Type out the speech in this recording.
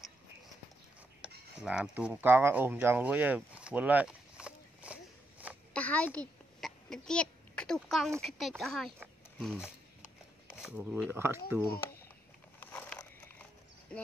ឡានទូងកង់អូមិនចង់រួចទេវល់ហើយ ទៅហើយទៅទៀតខ្ទុះកង់ខ្ទេចអស់ហើយ អូរួចអត់ទូង។